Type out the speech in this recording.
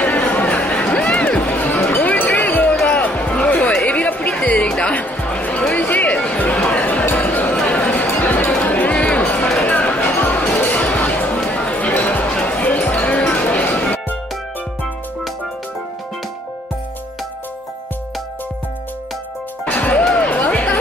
うん、美味しい餃子。すごいすごい、エビがプリって出てきた。美味しい。うん。ワンタン。